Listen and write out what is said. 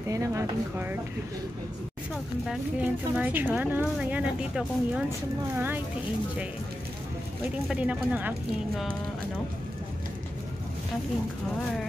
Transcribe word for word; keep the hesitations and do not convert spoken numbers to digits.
Ayan ang aking card. Welcome back again to my channel. Ayan, nandito ako ngayon sa my T N J. Waiting pa din ako ng aking, uh, ano, aking car.